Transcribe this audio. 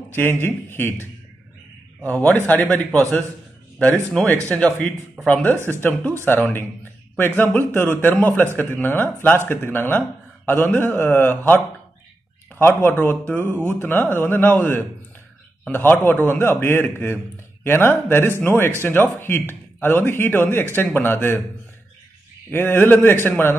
Change in heat. What is adiabatic process? There is no exchange of heat from the system to surrounding. இப்போ example ஒரு thermo flask எடுத்துக்கிட்டாங்கன்னா, அது வந்து hot water ஊற்றுனா அது வந்து என்ன ஆகுது? அந்த ஹாட் வாட்டர் வந்து அப்படியே இருக்குது. ஏன்னா there is no exchange of heat. அது வந்து ஹீட்டை வந்து எக்ஸ்சேஞ்ச் பண்ணாது. எதுலேருந்து எக்ஸ்சேஞ்ச் பண்ணாது?